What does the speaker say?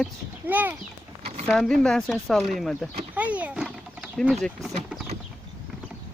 Ne? Sen bin, ben seni sallayayım hadi. Hayır. Binmeyecek misin?